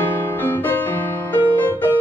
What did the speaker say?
(no speech)